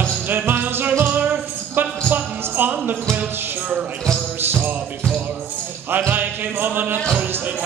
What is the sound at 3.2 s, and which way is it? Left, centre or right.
Music, right.